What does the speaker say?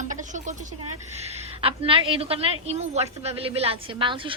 নাম্বারটা শো করছে, সেখানে আপনার এই দোকানের imo WhatsApp available আছে। বাংলাদেশের।